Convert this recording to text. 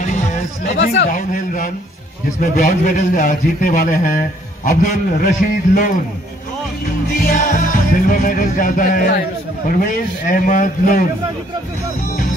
Sledging downhill run, जिसमें bronze medal जीतने वाले हैं Abdul Rashid loan. Silver medal जाता है परवेज अहमद लोन।